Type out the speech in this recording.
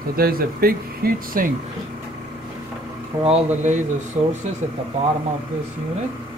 So there's a big heat sink for all the laser sources at the bottom of this unit.